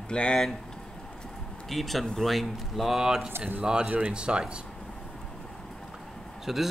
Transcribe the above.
Gland keeps on growing large and larger in size. So this